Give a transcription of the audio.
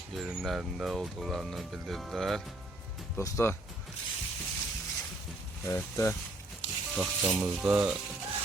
Yerlərində olduqlarını bildirdilər. Dostlar, həyətdə bağçamızda.